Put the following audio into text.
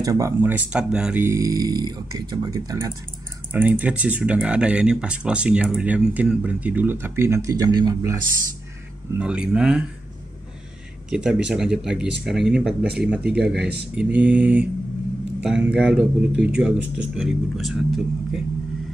Coba mulai start dari, oke, coba kita lihat running trade sih sudah nggak ada ya, ini pas closing ya, dia mungkin berhenti dulu, tapi nanti jam 15.05 kita bisa lanjut lagi. Sekarang ini 14.53 guys, ini tanggal 27 Agustus 2021. Oke.